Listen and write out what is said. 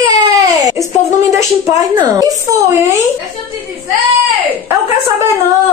É? Esse povo não me deixa em paz, não. O que foi, hein? Deixa eu te dizer! Eu quero saber, não.